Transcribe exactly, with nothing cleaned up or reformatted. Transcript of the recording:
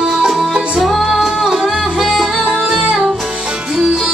Is all I have left.